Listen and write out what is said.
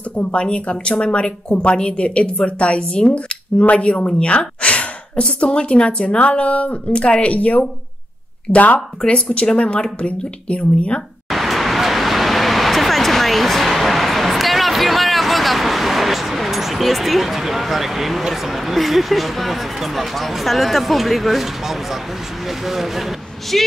Companie, cam cea mai mare companie de advertising, numai din România. Această multinațională în care eu, da, lucrez cu cele mai mari branduri din România. Ce facem aici? Suntem la filmarea Vodafone. Este? Salută publicul! Și